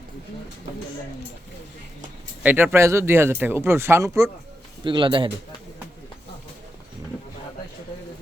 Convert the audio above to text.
এটার প্রাইসও 2000 টাকা। উপর শান উপর এগুলো দেখা দিই।